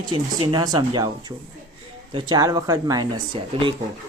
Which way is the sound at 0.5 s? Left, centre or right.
Centre.